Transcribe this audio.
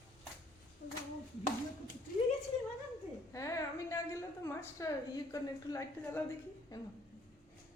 তুই গেছিলি মাছ আনতে? হ্যাঁ, আমি না গেলে তো মাছটা ইয়ে করে। একটু লাইটটা জ্বালাও দেখি কেন।